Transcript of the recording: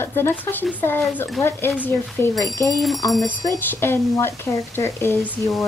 The next question says, what is your favorite game on the Switch and what character is your